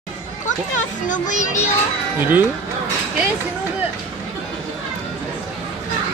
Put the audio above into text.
こっちは忍いるよ。いる？え、忍。